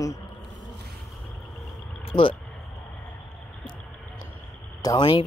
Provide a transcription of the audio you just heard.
Look. Don't even.